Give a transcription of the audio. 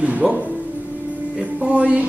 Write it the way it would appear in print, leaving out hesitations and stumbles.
Vivo. E poi.